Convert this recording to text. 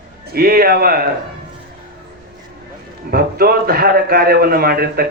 ಈ ಯಾವ ಭಕ್ತೋದ್ಧಾರ ಕಾರ್ಯವನ್ನು ಮಾಡಿರ್ತಕ್ಕ.